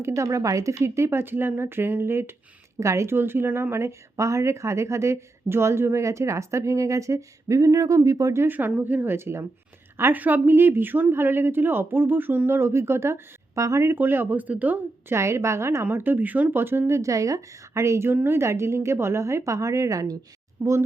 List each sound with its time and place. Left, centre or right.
0.0 s a woman's voice: right
8.4 s speech: right
15.1 s speech: right
18.1 s a woman's voice: right
20.6 s speech: right